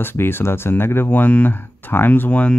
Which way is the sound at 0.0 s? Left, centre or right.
Left.